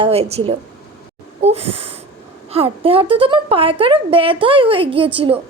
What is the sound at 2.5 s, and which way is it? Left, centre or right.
A woman's voice, right.